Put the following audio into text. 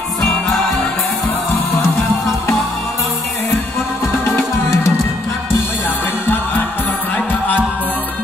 ก็ได้แน่นอนก็อยากรักก็รักแค่คนผู้ชายก็เหมือนกันไม่อยากเป็นทหารก็ต้องใช้ประอันบน